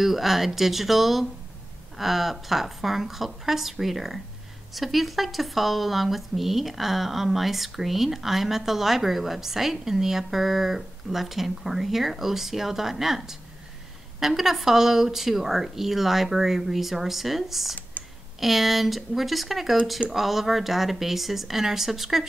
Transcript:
A digital platform called PressReader. So if you'd like to follow along with me on my screen, I'm at the library website in the upper left-hand corner here, ocl.net. I'm going to follow to our e-library resources, and we're just going to go to all of our databases and our subscriptions.